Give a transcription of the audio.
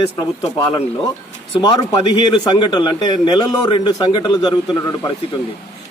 ప్రభుత్వ పాలనలో సుమారు 15 సంఘటనలు, అంటే నెలలో 2 సంఘటనలు జరుగుతున్నటువంటి పరిస్థితి ఉంది.